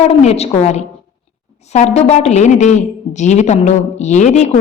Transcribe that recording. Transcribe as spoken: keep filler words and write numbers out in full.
నేర్చుకోవాలి. సర్దుబాటు లేనిదే జీవితంలో ఏదీ కూడా.